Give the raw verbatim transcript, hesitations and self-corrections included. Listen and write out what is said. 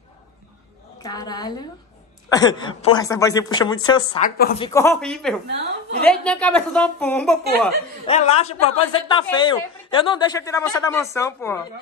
Caralho. Porra, essa vozinha puxa muito seu saco, porra. Ficou horrível. Não, porra. Direito na cabeça de uma pomba, porra. Relaxa, porra. Pode ser que tá feio. Eu não deixo eu tirar você da mansão, porra.